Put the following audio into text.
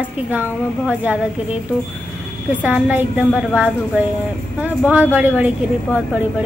के गाँव में बहुत ज़्यादा गिरे तो किसान ना एकदम बर्बाद हो गए हैं। बहुत बड़े बड़े गिरे, बहुत बड़े बड़े।